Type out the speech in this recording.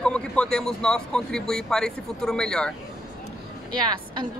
Como que podemos nós contribuir para esse futuro melhor? Yes, and